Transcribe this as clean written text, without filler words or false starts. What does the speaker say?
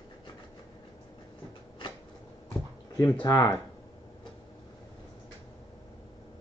Jim Todd.